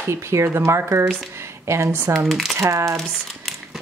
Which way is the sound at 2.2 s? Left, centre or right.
Centre.